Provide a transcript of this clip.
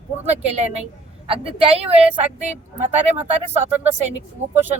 पूर्ण केल्या नाही. अगदी त्याही वेळेस अगदी म्हातारे म्हातारे स्वातंत्र्य सैनिक उपोषण.